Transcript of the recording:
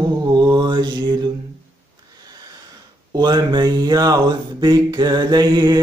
وجل. ومن يعذ بك.